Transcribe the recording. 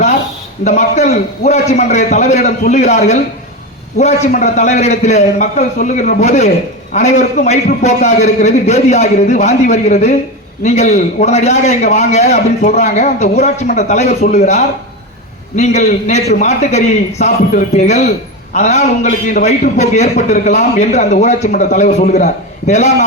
இந்த மக்கள் ஊராட்சி மன்ற தலைவரிடம் சொல்லுகிறார்கள். ஊராட்சி மன்ற தலைவரிடத்தில் மக்கள் சொல்லுகின்ற போது அனைவருக்கும் வயிற்றுப்போக்காக இருக்கிறது, பேதியாகிறது, வாந்தி வருகிறது, நீங்கள் உடனடியாக இங்க வாங்க அப்படின்னு சொல்றாங்க. அந்த ஊராட்சி மன்ற தலைவர் சொல்லுகிறார், நீங்கள் நேற்று மாட்டுக்கறி சாப்பிட்டு இருப்பீர்கள், அதனால் உங்களுக்கு இந்த வயிற்றுப்போக்கு ஏற்பட்டிருக்கலாம் என்று அந்த ஊராட்சி மன்ற தலைவர் சொல்லுகிறார். இதெல்லாம்.